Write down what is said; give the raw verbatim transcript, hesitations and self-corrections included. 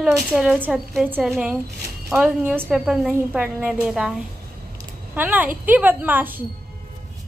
चलो चलो छत पे चलें, और न्यूज़पेपर नहीं पढ़ने दे रहा है, है ना, इतनी बदमाशी।